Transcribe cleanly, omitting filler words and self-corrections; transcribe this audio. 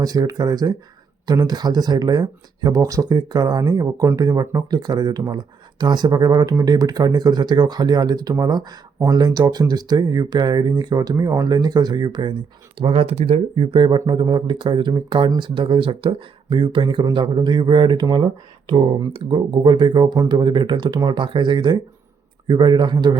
Select करायचं आहे. त्यानंतर खालच्या साईडला या, ह्या बॉक्सवर क्लिक करा आणि कंटिन्यू बटनावर क्लिक करायचं आहे तुम्हाला. तर अशा प्रकारे बघा, तुम्ही डेबिट कार्डने करू शकता किंवा खाली आले तर तुम्हाला ऑनलाईनचं ऑप्शन दिसतं आहे, UPI आयडीने किंवा तुम्ही ऑनलाईनने करू शकता UPIने. तर बघा, आता तिथं UPI बटनावर तुम्हाला क्लिक करायचं. तुम्ही कार्डने सुद्धा करू शकता. मी UPIने करून दाखवतो. तुमचा UPI ID तुम्हाला तो गुगल पे किंवा फोनपेमध्ये भेटेल, तर तुम्हाला टाकायचा इथे. UPI ID टाकल्यानंतर.